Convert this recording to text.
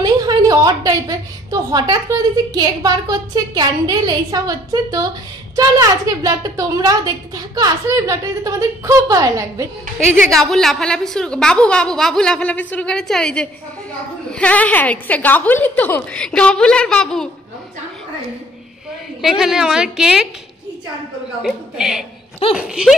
মনেই হয়নি, অড টাইপের। তো হঠাৎ করে দেখছি কেক বার করছে, ক্যান্ডেল এইসব হচ্ছে। তো চলো আজকে ব্লগটা তোমরাও দেখতে থাকো, আসলে ব্লগটা দেখতে তোমাদের খুব ভালো লাগবে। এই যে গাবুল লাফালাফি শুরু, বাবু বাবু বাবু লাফালাফি শুরু করেছে। আর এই যে হ্যাঁ হ্যাঁ সে গাবুলই তো, গাবুল আর বাবু। এখানে আমার কেক।